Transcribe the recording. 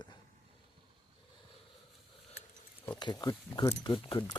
Okay, good, good, good, good.